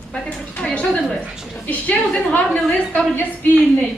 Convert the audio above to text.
Давайте я прочитаю, є ще один лист. І ще один гарний лист, кажуть, є спільний.